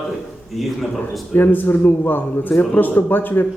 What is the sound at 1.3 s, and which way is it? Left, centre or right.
A man's voice, left.